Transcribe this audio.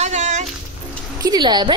কি দিলা?